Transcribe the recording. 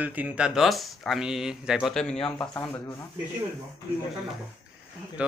3:10, আমি যাই পাওঁতে মিনিমাম 5টামান বাজিব ন? বেছি বাজিব, 2 ঘণ্টা নাপাওঁ। তো।